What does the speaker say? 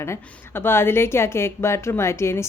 അപ്പോൾ അതിലേക്ക് ആ കേക്ക് ബാറ്റർ മാറ്റിയതിന്.